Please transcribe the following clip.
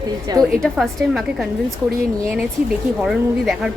তো এটা first time মাকে কনভিন্স করিয়ে নিয়ে এনেছি, দেখি হরর মুভি দেখার।